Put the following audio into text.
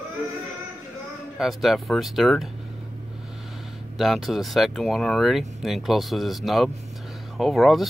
Past that first third, down to the second one already, and close to this nub. Overall, this